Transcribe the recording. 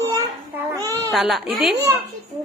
తల. ఇది?